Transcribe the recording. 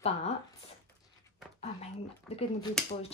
But I mean, The Good and the Beautiful is